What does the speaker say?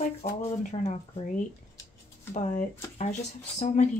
Like all of them turned out great, but I just have so many.